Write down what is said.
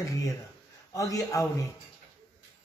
लिएर अघि आउने।